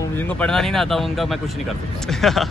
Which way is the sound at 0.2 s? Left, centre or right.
Centre.